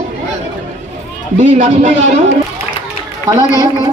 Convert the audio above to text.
D Lakshmi గారు, అలాగే.